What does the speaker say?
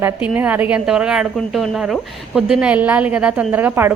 తిని అరిగేంత వరకు ఆడుకుంటూ ఉన్నారు. పొద్దున్న వెళ్ళాలి కదా, తొందరగా.